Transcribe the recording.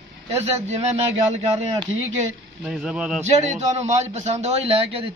اس جیویں میں گل کر رہیا، ٹھیک ہے؟ نہیں، زبردست۔ جیہڑی تہانوں مجھ پسند اوہی لے کے دتی۔